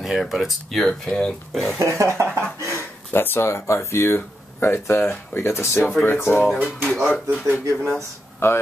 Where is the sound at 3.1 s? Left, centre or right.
Left.